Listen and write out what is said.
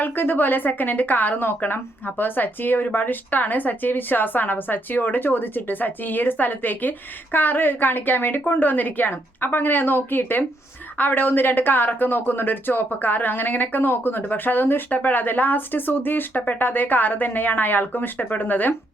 അയാൾക്ക് ഇതുപോലെ second hand car നോക്കണം. അപ്പോൾ സച്ചിയെ ഒരുപാട് ഇഷ്ടമാണ്, സച്ചിയെ വിശ്വാസമാണ്. അപ്പോൾ സച്ചിയോട് ചോദിച്ചിട്ട് സച്ചി ഈ ഒരു സ്ഥലത്തേക്ക് കാറ് കാണിക്കാൻ വേണ്ടി കൊണ്ടുവന്നിരിക്കുകയാണ്. അപ്പം അങ്ങനെ നോക്കിയിട്ട് അവിടെ ഒന്ന് രണ്ട് കാറൊക്കെ നോക്കുന്നുണ്ട്, ഒരു ചോപ്പ കാറ് അങ്ങനെ ഇങ്ങനെയൊക്കെ നോക്കുന്നുണ്ട്. പക്ഷെ അതൊന്നും ഇഷ്ടപ്പെടാതെ ലാസ്റ്റ് സുധി ഇഷ്ടപ്പെട്ട അതേ കാറ് തന്നെയാണ് അയാൾക്കും ഇഷ്ടപ്പെടുന്നത്.